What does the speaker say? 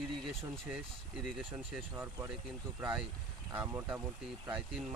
Irrigation শেষ হওয়ার পরে কিন্তু প্রায় মোটামুটি প্রায় 3।